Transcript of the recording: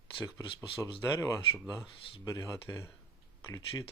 Цих приспособ з дерева, щоб, да, зберігати ключі.